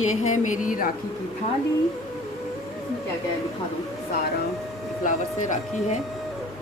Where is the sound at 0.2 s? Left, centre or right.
Left.